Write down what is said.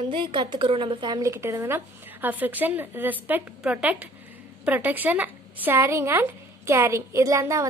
வந்து கற்றுக்குறோம் நம்ம ஃபேமிலி கிட்ட இருந்துன்னா affection, respect, protection, sharing and caring. இதெல்லாம் தான்.